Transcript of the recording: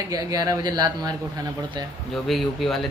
11 बजे लात मार के उठाना पड़ता है। जो भी यूपी वाले।